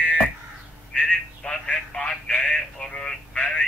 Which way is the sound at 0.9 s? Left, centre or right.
Left.